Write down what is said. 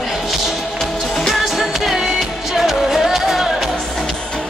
Too fresh and dangerous.